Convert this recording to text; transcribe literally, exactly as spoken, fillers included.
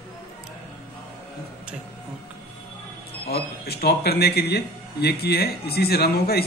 ठीक, ओके। और स्टॉप करने के लिए ये की है, इसी से रन होगा। इसी।